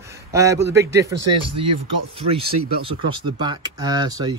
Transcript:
But the big difference is that you've got three seat belts across the back, so you